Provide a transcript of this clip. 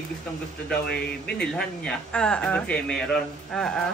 Gustong gusto daw eh, binilhan niya. Oo. Di ba siya meron? Oo.